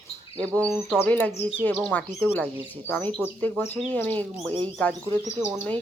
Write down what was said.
এবং টবে লাগিয়েছি এবং মাটিতেও লাগিয়েছি। তো আমি প্রত্যেক বছরই আমি এই গাছগুলো থেকে অনেক।